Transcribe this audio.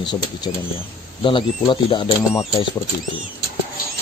Sobat Kicau Mania. Dan lagi pula tidak ada yang memakai seperti itu.